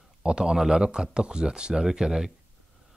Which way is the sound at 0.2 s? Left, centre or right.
Centre.